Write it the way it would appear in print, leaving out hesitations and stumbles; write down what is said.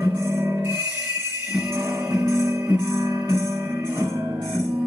(no speech)